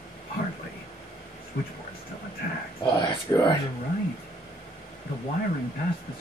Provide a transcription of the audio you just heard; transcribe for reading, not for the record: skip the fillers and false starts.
Hardly. Switchboard's still intact. Oh, that's good. You're right. The wiring past the